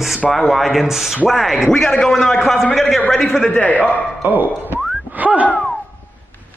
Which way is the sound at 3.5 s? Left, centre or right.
Left.